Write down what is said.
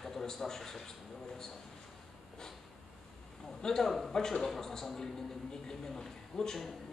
Который старше, собственно говоря, сам. Вот. Но это большой вопрос, на самом деле, не для минутки. Лучше.